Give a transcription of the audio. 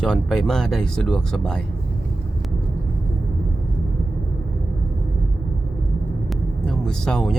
จรไปมาได้สะดวกสบาย ยามมื้อเช้า